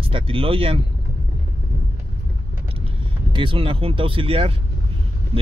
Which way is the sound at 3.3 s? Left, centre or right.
Right.